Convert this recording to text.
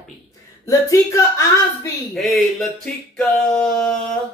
Latika Osby. Hey, Latika.